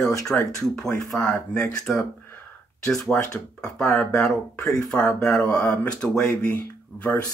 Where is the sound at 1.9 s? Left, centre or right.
Centre.